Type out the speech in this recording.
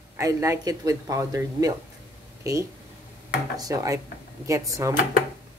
I like it with powdered milk. Okay, so I get some.